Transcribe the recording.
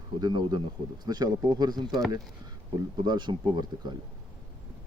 Один на один знаходив. Спочатку по горизонталі, подальшому по вертикалі.